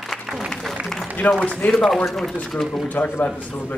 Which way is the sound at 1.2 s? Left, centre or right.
Left.